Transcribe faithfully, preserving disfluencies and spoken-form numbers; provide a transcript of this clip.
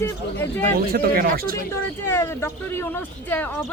বলছে তো কেন আসছে? এতদিন ধরে যে ডক্টর ইউনুস যে।